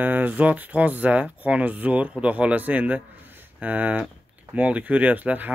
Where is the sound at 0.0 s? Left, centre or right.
Right.